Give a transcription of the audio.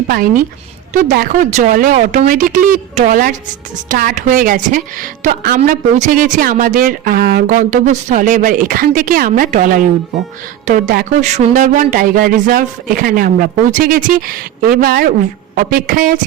পাইনি। তো দেখো জলে automatically trawler start হয়ে গেছে। তো আমরা পৌঁছে গেছি আমাদের গন্তব্যস্থলে। এবার এখান থেকে আমরা ট্রলারে উঠবো। তো দেখো সুন্দরবন টাইগার রিজার্ভ, এখানে আমরা পৌঁছে গেছি। এবার অপেক্ষায় আছি।